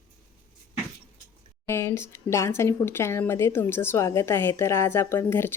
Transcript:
Friends, dance आणि food चॅनलमध्ये तुमचं स्वागत आहे. तर आज आपण घरच्या